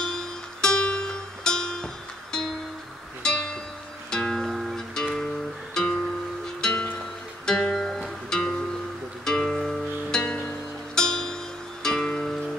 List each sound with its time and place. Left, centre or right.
0.0 s music: centre
3.2 s music: centre
4.5 s music: centre
4.9 s music: centre
6.6 s music: centre